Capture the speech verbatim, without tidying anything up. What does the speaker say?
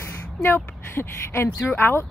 Nope. And throughout